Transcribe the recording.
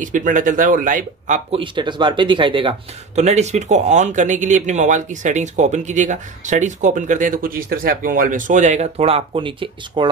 Speed में data चलता है वो लाइव आपको स्टेटस बार पे दिखाई देगा। तो नेट स्पीड को ऑन करने के लिए अपने मोबाइल की सेटिंग्स को ओपन कीजिएगा। सेटिंग्स को ओपन करते हैं तो कुछ इस तरह से आपके मोबाइल में शो हो जाएगा। थोड़ा आपको नीचे स्क्रॉल